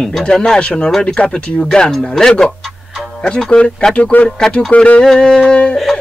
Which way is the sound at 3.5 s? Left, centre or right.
Centre.